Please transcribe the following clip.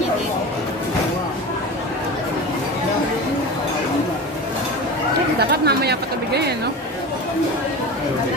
Dapat mamaya pa ito bigay, eh, no?